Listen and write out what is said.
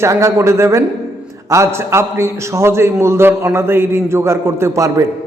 চাঙ্গা করে দেবেন। আজ আপনি সহজেই মূলধন অনাদায়ী ঋণ জোগাড় করতে পারবেন।